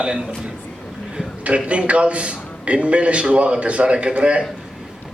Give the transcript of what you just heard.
Threatening calls ಇನ್ಮೇಲೆ ಶುರುವಾಗುತ್ತೆ sir, ಯಾಕೆಂದರೆ.